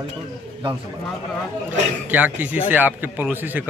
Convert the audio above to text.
को जान से मारा। क्या किसी से आपके पड़ोसी से?